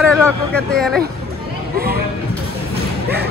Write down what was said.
El loco que tiene.